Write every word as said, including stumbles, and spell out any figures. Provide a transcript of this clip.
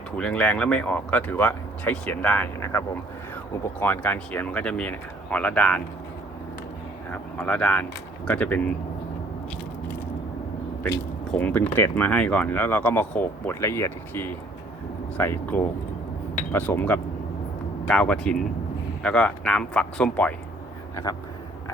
ถูแรงๆแล้วไม่ออกก็ถือว่าใช้เขียนได้นะครับผมอุปกรณ์การเขียนมันก็จะมีหอระดาน นะครับหอระดานก็จะเป็น เป็นผงเป็นเกล็ดมาให้ก่อน แล้วเราก็มาโขกบดละเอียดอีกที ใส่โกรก ผสมกับ กาวกระถิน แล้วก็น้ำฝักส้มปล่อย นะครับ